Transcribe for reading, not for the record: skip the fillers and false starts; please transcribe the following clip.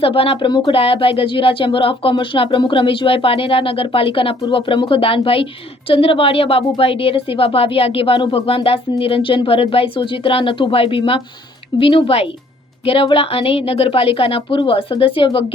સભાના પ્રમુખ Dayabhai Gajera, chamber of કોમર્સના પ્રમુખ રમેશભાઈ પાનેરા, નગરપાલિકાના પૂર્વ પ્રમુખ દાનભાઈ ચંદ્રવાડિયા, બાબુભાઈ ડેર, સેવાભાવી આગેવાનો ભગવાનદાસ નિરંજન, ભરતભાઈ સોજિત્રા, નથુભાઈ ભીમા, વિનુભાઈ ગેરવડા અને નગરપાલિકાના પૂર્વ સદસ્ય.